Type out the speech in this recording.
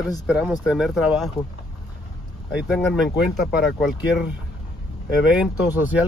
Esperamos tener trabajo. Ahí ténganme en cuenta para cualquier evento social.